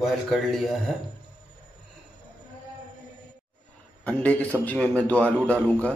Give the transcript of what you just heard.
Boil कर लिया है। अंडे की सब्जी में मैं 2 आलू डालूंगा।